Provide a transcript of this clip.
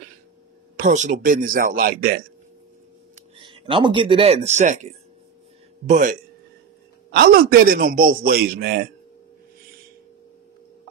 personal business out like that. And I'm going to get to that in a second. But I looked at it on both ways, man.